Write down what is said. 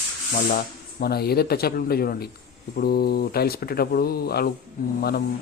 మళ్ళా మన ఏదైతే టచ్అప్లు ఉంటాయి చూడండి, ఇప్పుడు టైల్స్ పెట్టేటప్పుడు వాళ్ళు మనం.